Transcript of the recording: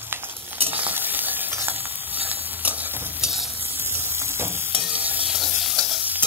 (no speech)